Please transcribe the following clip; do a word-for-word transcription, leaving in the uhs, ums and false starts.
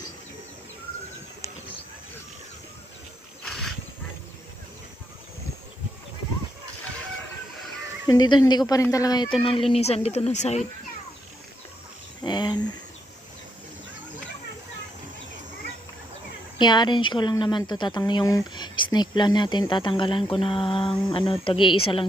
Dito, hindi ko pa rin talaga ito nalinisan dito na side. Ayan. I-arrange ko lang naman to, tatang yung snake plant natin, tatanggalan ko ng ano, tag-iisa lang.